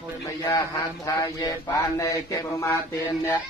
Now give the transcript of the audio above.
Mayā hatthāye pāṇe khipamātena.